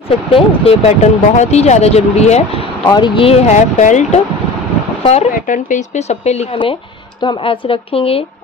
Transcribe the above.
सकते हैं, इसलिए पैटर्न बहुत ही ज़्यादा ज़रूरी है। और ये है फेल्ट फर पैटर्न पे, इस पे सब पे लिखा है, तो हम ऐसे रखेंगे।